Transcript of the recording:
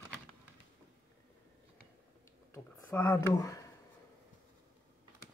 Autografado.